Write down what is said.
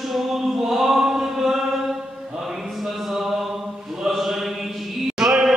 Що годував тебе? А він сказав: блаженні ті,